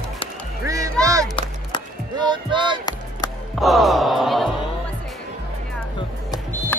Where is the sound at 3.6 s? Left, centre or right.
Centre.